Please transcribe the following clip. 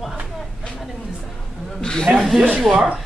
Well, I'm not in this. You have, yes, you are.